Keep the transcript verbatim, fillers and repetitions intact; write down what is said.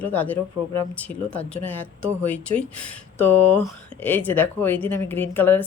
তাদেরও প্রোগ্রাম ছিল, তার জন্য এত হইচই। তো এই যে দেখো, এই দিন আমি গ্রিন কালারের।